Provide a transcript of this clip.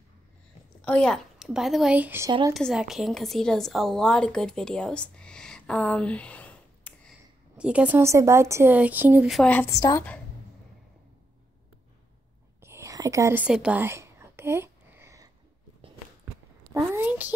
Oh yeah, by the way, shout out to Zach King because he does a lot of good videos. Do you guys want to say bye to Kinu before I have to stop? Okay, I gotta say bye, okay? Bye, Kinu.